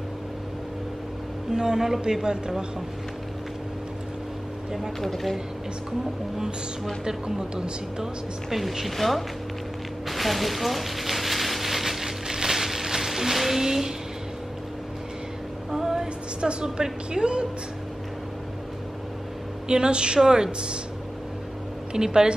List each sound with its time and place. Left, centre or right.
1.5 s speech: centre
5.0 s speech: centre
7.1 s speech: centre
8.0 s speech: centre
10.0 s rain on surface: centre
15.7 s a sound: centre
16.3 s a woman's voice: right
19.7 s a woman's voice: right
21.9 s speech: centre